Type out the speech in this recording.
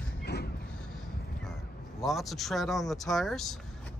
Lots of tread on the tires.